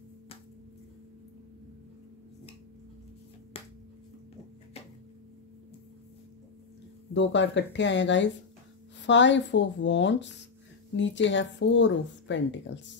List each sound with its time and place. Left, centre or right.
7.2 s speech: left